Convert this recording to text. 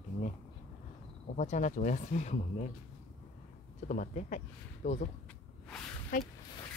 ね。おばちゃんたちお休みやもんね。ちょっと待って。はい。どうぞ。はい。